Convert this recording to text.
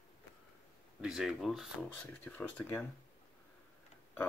Disabled, so safety first again.